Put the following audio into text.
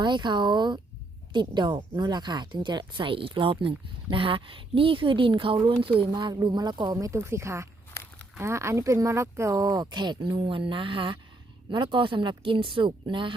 ให้เขา ติดดอกนู่นแหละค่ะ ถึงจะใส่อีกรอบหนึ่งนะคะ นี่คือดินเขาล้วนซุยมากดูมะละกอแม่ตุ๊กสิคะ อันนี้เป็นมะละกอแขกนวลนะคะ มะละกอสำหรับกินสุกนะคะ